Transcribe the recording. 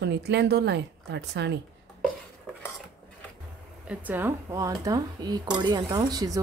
इतलें दवरलां ताटसाणी. हो आतां ही कोडी आतां हांव शिजोव.